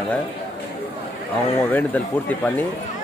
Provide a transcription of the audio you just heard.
அவங்க வேண்டுதல் பூர்த்தி பண்ணி.